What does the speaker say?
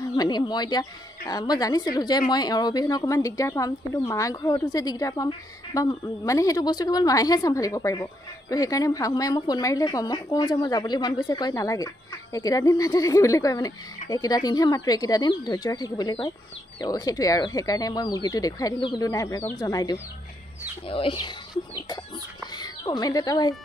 মানে মই এতিয়া মই জানিছিলোঁ যে মই এওঁৰ অবিহনে অকণমান দিগদাৰ পাম, কিন্তু মাৰ ঘৰতো যে দিগদাৰ পাম বা মানে সেইটো বস্তু কেৱল মায়েহে চম্ভালিব পাৰিব। তো সেইকাৰণে শাহুমায়ে মই ফোন মাৰিলে কওঁ, মই কওঁ যে মই যাবলৈ মন গৈছে, কয় নালাগে, এইকেইটা দিন তাতে থাকিবলৈ কয়, মানে এইকেইটা দিনহে মাত্ৰ, এইকেইটা দিন ধৈৰ্যৰে থাকিবলৈ কয়। তো সেইটোৱে আৰু, সেইকাৰণে মই মুৰ্গীটো দেখুৱাই দিলোঁ, বোলো নাই আপোনালোকক জনাই দিওঁ। ঐ কমেণ্ট এটা।